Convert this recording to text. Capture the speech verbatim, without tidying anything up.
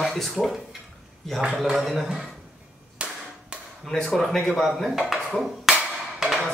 इसको यहाँ पर लगा देना है। हमने इसको रखने के बाद में इसको हल्का।